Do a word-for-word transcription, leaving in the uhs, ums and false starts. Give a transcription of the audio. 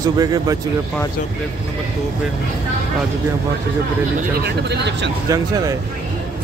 सुबह के बज चुके पाँच और प्लेटफॉर्म नंबर दो पे आ चुके हैं, पहुँच चुके बरेली junction. Junction junction है।